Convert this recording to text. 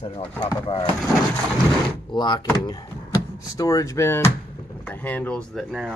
Set it on top of our locking storage bin with the handles that now